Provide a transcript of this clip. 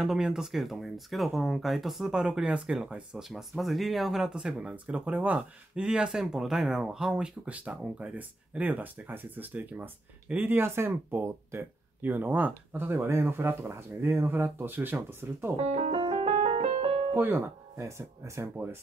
Dominant scale とも言うんですけど、この音階と super Locrian scale の解説をします。まず、 Lydian flat 7なんですけど、これはリディア旋法の第7音を半音低くした音階です。例を出して解説していきます。リディア旋法っていうのは、例えばレのフラットから始め、レのフラットを終止音とすると、こういうような旋法です。